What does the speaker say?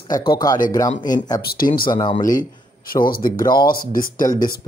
Echocardiogram in Ebstein's anomaly shows the gross distal